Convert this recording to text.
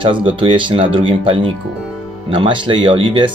Czas gotuje się na drugim palniku. Na maśle i oliwie.